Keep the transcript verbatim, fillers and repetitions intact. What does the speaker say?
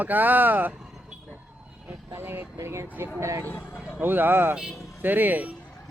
ಅಕ್ಕ. ಬೆಳಗ್ಗೆ free fire ಆಡಿ. ಹೌದಾ, ಸರಿ.